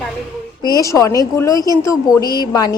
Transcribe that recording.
বেশ অনেকগুলোই কিন্তু বড়ি বানিয়ে।